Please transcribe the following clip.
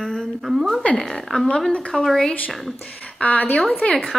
And I'm loving it. I'm loving the coloration. The only thing I